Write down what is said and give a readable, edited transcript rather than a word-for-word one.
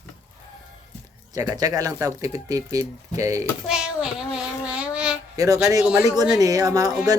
Tiyaga-tiyaga lang tawag tipid-tipid kay pero kani kung maligo na ni, maugan.